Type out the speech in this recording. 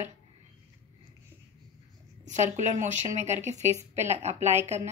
Circular motion में करके face पे अप्लाई करना।